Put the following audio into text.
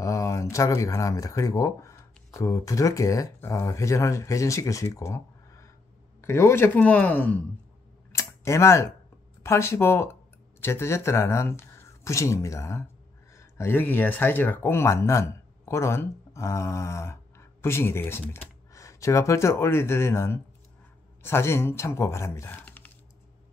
작업이 가능합니다. 그리고 부드럽게 회전시킬 수 있고, 요 제품은 MR85ZZ라는 부싱입니다. 여기에 사이즈가 꼭 맞는 그런 부싱이 되겠습니다. 제가 별도로 올려드리는 사진 참고 바랍니다.